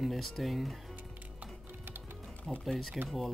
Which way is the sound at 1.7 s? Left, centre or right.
Right.